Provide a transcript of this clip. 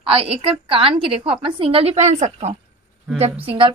और एकर कान के देखो, अपन सिंगल भी पहन सकते हो। जब सिंगल।